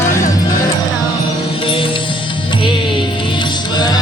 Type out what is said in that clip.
हे.